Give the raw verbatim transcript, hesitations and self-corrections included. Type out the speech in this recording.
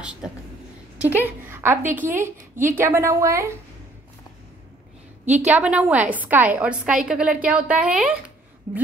तक, ठीक है। आप देखिए ये क्या बना हुआ है, ये क्या बना हुआ है, स्काई, और स्काई का कलर क्या होता है?